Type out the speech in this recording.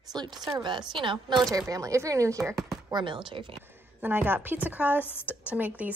Salute to service, you know, military family. If you're new here, we're a military family. Then I got pizza crust to make these.